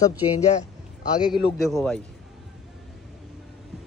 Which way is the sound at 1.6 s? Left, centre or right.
Centre.